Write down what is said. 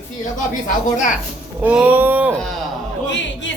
พี่แล้วก็พี่สาวโคราช โอ้ ยี่